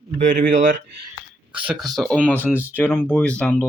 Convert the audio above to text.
Böyle videolar kısa kısa olmasını istiyorum. Bu yüzden.